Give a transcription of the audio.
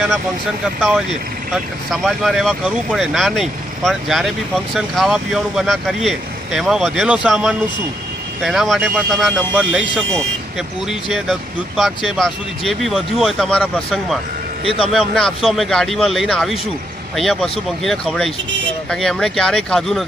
Function કરતા હોય છે, સમાજમાં રહેવા કરવું પડે, ના નહીં, પણ જ્યારે બી ફંક્શન ખાવા પીવાનું બના કરીએ તેમાં વધેલો સામાનનું શું? તેના માટે પણ તમે આ નંબર લઈ શકો કે પૂરી છે, દૂધપાક છે, બાસુંદી, જે બી વધ્યું હોય તમારા પ્રસંગમાં એ તમે અમને આપશો, અમે ગાડીમાં લઈને આવીશું, અહીંયા પશુ પંખીને ખવડાવીશું, કારણ કે એમણે ક્યારેય ખાધું નથી.